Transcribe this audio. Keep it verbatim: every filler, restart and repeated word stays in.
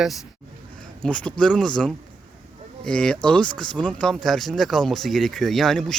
Musluklarınızın e, ağız kısmının tam tersinde kalması gerekiyor. Yani bu.